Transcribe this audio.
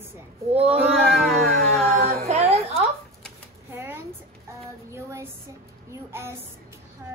Wow. Parent of? Parents of U.S.